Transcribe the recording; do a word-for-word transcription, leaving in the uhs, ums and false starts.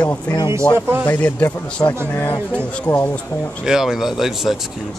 On film, what they did different in the second half to score all those points? Yeah, I mean, they, they just executed.